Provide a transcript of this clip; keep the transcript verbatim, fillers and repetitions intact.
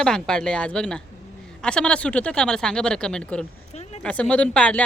भांग पाडलंय आज बघ ना. असं मला सूट होतं का, मला सांगा बरं कमेंट करून. असं मधून पाडले.